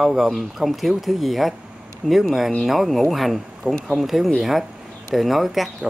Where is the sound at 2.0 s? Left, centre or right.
Centre.